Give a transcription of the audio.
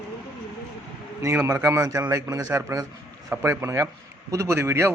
நீங்களும் மறக்காமல் channel like பண்ணுங்கள், ஷேர் பண்ணுங்கள், சப்ஸ்கிரைப் பண்ணுங்கள். புது புது வீடியோ.